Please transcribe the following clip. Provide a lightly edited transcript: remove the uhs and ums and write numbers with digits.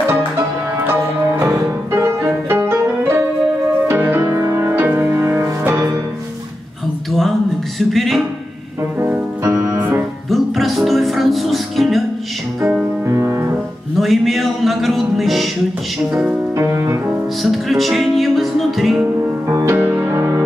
Антуан Экзюпери был простой французский летчик, но имел нагрудный счетчик с отключением изнутри.